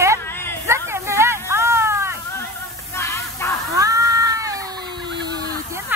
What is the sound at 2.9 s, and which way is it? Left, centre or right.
Music, centre.